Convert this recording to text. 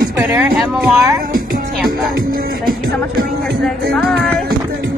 Twitter, MOR Tampa. Thank you so much for being here today. Goodbye.